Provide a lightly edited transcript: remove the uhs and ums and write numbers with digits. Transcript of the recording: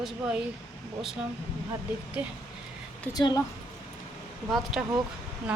বসবো, এই বসলাম ভাত দেখতে। তো চলো ভাতটা হোক না।